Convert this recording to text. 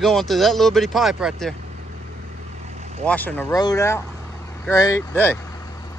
Going through that little bitty pipe right there. Washing the road out. Great day.